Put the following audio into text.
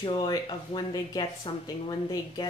Joy of when they get something, when they get